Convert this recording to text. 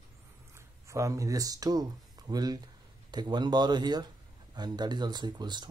From this 2 we'll take one borrow here, and that is also equals to.